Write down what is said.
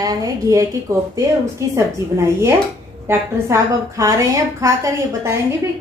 है घिया के कोफ्ते और उसकी सब्जी बनाई है। डॉक्टर साहब अब खा रहे हैं, अब खा कर ये बताएंगे भी।